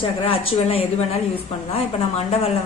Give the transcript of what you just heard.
சக்கரை, அச்சு வெல்லம் எது வேணாலும் யூஸ் பண்ணலாம். இப்போ நான் மண்டை வெல்லம்.